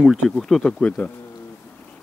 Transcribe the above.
Мультику кто такой-то?